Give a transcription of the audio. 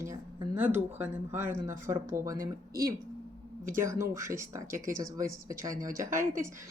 Надуханим, гарно нафарбованим і вдягнувшись так, як ви зазвичай не одягаєтесь.